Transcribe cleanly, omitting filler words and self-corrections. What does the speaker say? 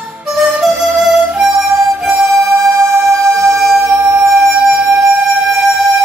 (no speech)